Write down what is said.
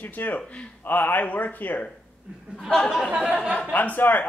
You too. I work here. I'm sorry.